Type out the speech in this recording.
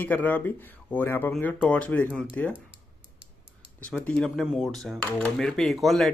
कर रहा अभी। और यहाँ पर अपने टॉर्च भी देखने मिलती है, इसमें तीन अपने मोड्स हैं। और मेरे पे एक और लाइट।